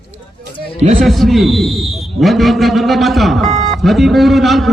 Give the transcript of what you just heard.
ಯಶಸ್ವಿ. ಒಂದು ಅಂಕ ಗಂಗಮಾತ. 13-4.